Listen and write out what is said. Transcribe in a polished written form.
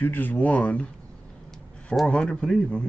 You just won 400 Panini.